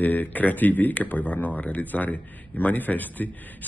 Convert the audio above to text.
Creativi che poi vanno a realizzare i manifesti.